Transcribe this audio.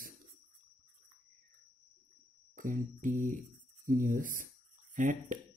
Continuous at.